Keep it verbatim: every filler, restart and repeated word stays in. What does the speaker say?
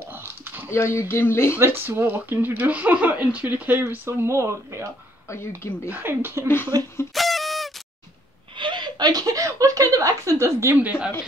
Are you Gimli? Let's walk into the into the caves of Moria. Are you Gimli? I'm Gimli. I can't, what kind of accent does Gimli have?